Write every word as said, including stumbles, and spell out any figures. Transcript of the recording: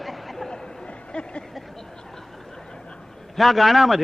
ह्या गाण्यामध्ये.